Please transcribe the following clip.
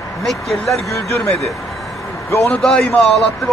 Mekkeliler güldürmedi. Ve onu daima ağlattı.